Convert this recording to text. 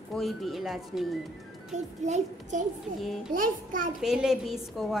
कोई भी इलाज नहीं है। ये पहले भी इसको हुआ।